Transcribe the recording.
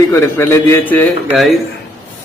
করে ফেলে দিয়েছে গাইস।